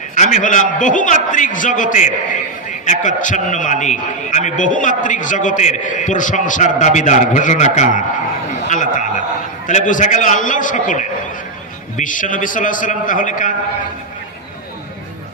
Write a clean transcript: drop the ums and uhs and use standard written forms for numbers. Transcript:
আমি হলাম বহুমাত্রিক জগতের একচ্ছন্ন মালিক, আমি বহুমাত্রিক জগতের প্রশংসার দাবিদার। ঘোষণা কার? আল্লাহ তাআলা। তাহলে বোঝা গেল আল্লাহ সকলের। বিশ্বনবী সাল্লাল্লাহু আলাইহি সাল্লাম তাহলে কার?